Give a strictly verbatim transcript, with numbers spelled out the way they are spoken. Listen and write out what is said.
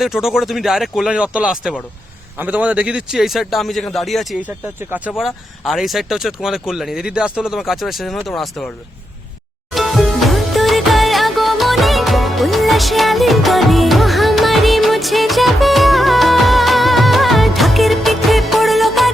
টোটো করে তুমি ডাইরেক্ট কল্যাণী রথতলা আসতে পারো। আমি তোমাদের দেখিয়ে দিচ্ছি, এই সাইডটা আমি যেখানে দাঁড়িয়ে আছি এই সাইডটা হচ্ছে কাঁচরাপাড়া, আর এই সাইডটা হচ্ছে তোমাদের কল্যাণী। এদিক দিয়ে আসতে হলে তোমার কাঁচরাপাড়া স্টেশন হয়ে তোমরা আসতে পারবে। দুর্গার আগমনে উল্লাসে আলিঙ্গনে মহামারী মুছে যাবে আর। ঢাকের পিঠে পড়লো।